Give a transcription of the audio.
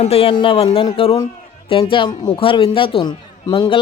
यांना वंदन करून त्यांच्या मुखारविंदातून मंगल.